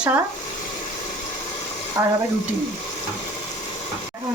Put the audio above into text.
আর হবে রুটি। এখন।